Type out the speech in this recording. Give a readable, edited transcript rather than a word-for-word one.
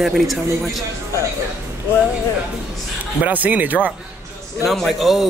Have any time to watch it. What? But I seen it drop, and I'm like, oh.